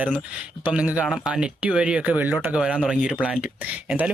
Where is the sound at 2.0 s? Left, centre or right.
Right.